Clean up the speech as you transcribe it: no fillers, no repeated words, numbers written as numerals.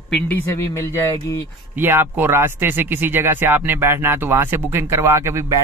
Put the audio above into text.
पिंडी से भी मिल जाएगी। ये आपको रास्ते से किसी जगह से आपने बैठना है तो वहां से बुकिंग करवा के भी बैठ।